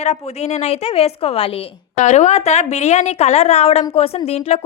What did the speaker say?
పుదీనానైతే వేసుకోవాలి. తరువాత బిర్యానీ కలర్ రావడం కోసం దీంట్లో